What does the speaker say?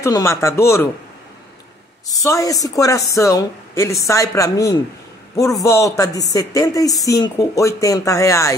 No matadouro, só esse coração, ele sai pra mim por volta de 75, R$ 80.